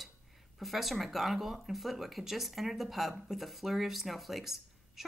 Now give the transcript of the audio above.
Professor McGonagall and Flitwick had just entered the pub with a flurry of snowflakes.